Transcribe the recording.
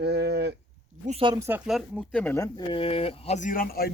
Bu sarımsaklar muhtemelen Haziran ayı.